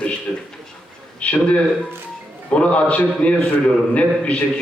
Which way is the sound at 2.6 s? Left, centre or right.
Left.